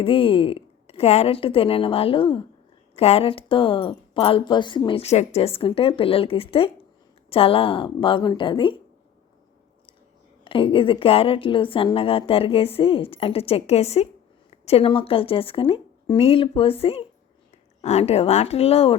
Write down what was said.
ఇది క్యారెట్ తినని వాళ్ళు క్యారెట్తో పాలు పోసి మిల్క్ షేక్ చేసుకుంటే పిల్లలకి ఇస్తే చాలా బాగుంటుంది. ఇది క్యారెట్లు సన్నగా తరిగేసి, అంటే చెక్కేసి చిన్న ముక్కలు చేసుకుని నీళ్ళు పోసి, అంటే వాటర్లో.